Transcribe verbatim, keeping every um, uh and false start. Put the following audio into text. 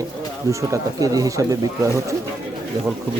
দুশো টাকা কেজি হিসাবে বিক্রয় হচ্ছে। দেখুন, খুবই।